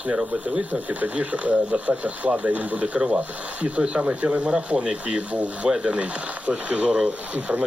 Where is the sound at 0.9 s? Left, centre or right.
Right.